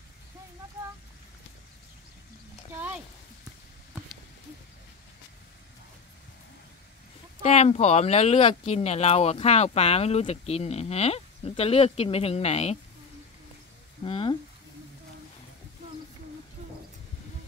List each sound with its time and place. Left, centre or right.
7.4 s speech: left
14.0 s speech: left